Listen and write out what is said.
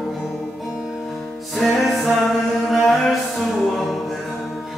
세상은 알 수 없는.